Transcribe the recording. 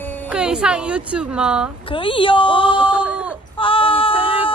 可以上 YouTube 吗？可以哦。啊。